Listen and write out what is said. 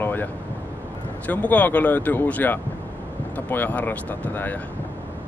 Se on mukava, kun löytyy uusia tapoja harrastaa tätä ja